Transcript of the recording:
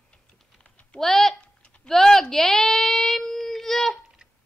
Let the games.